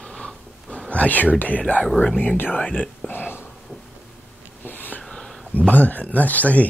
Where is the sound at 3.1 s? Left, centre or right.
Left.